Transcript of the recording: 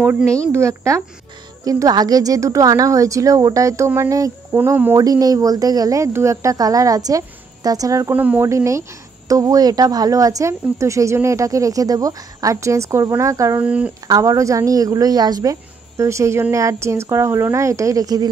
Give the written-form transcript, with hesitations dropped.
Mode নেই দু একটা, কিন্তু আগে যে দুটো আনা হয়েছিল ওটায় তো মানে কোনো মোডই নেই বলতে গেলে, দু একটা কালার আছে, তাছাড়া আর কোনো মোডই নেই। তবুও এটা ভালো আছে, তো সেই জন্য এটাকে রেখে দেবো, আর চেঞ্জ করব না, কারণ আবারও জানি এগুলোই আসবে, তো সেই জন্যে আর চেঞ্জ করা হলো না, এটাই রেখে দিলাম।